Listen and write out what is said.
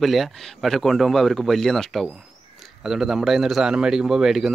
ഇല്ല, പക്ഷേ കൊണ്ടുപോകുമ്പോൾ അവർക്ക് വലിയ നഷ്ടമാവും. അതുകൊണ്ട് നമ്മുടെ കയ്യിൽ നിന്നൊരു സാധനം മേടിക്കുമ്പോൾ മേടിക്കുന്ന.